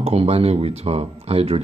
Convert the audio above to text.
Combining with hydrogen.